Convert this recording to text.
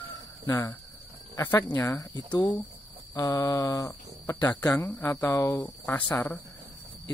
Nah, efeknya itu pedagang atau pasar.